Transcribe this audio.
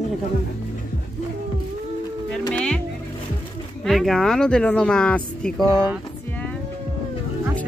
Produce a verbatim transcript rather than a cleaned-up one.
Per me? Regalo dell'onomastico. Grazie.